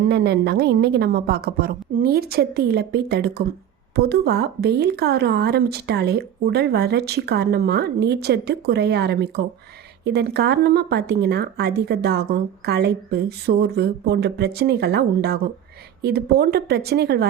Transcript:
என்னென்னு தாங்க இன்றைக்கி நம்ம பார்க்க போகிறோம். நீர்ச்சத்து இழப்பை தடுக்கும். பொதுவாக வெயில் காலம் ஆரம்பிச்சிட்டாலே உடல் வறட்சி காரணமாக நீர்ச்சத்து குறைய ஆரம்பிக்கும். இதன் காரணமாக பார்த்தீங்கன்னா அதிக தாகம், களைப்பு, சோர்வு போன்ற பிரச்சனைகள்லாம் உண்டாகும். இது போன்ற பிரச்சனைகள்.